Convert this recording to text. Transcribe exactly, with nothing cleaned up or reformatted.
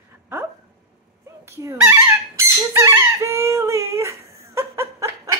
Up. Thank you. This is Bailey.